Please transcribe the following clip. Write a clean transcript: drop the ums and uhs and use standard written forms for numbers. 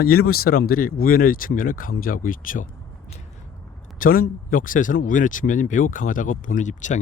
일부 사람들이 우연의 측면을 강조하고 있죠. 저는 역사에서는 우연의 측면이 매우 강하다고 보는 입장입니다.